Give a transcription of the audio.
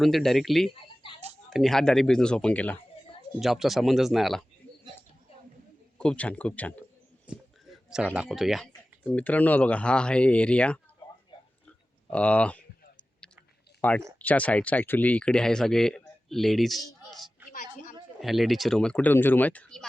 ते डायरेक्टली त्यांनी हा direct business open केला, जॉबचा संबंधच नाही आला. खूप छान, खूप छान. चला दाखवतो या. तर मित्रांनो, बघा, हा आहे एरिया पाठच्या साईडचा. ॲक्च्युली इकडे आहे सगळे लेडीज, ह्या लेडीजचे रूम आहेत. कुठे तुमचे रूम आहेत?